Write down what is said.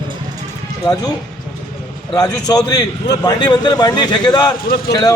राजू चौधरी, जो बांडी बनते हैं, बांडी ठेकेदार खेड़ा।